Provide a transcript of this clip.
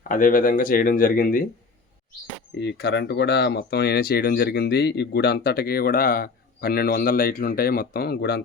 అదే విధంగా చేయడం జరిగింది. ఈ కరెంటు కూడా మొత్తం నేనే చేయడం జరిగింది. ఈ గుడి అంతటికి కూడా 1200 లైట్లు ఉంటాయి మొత్తం గుడి.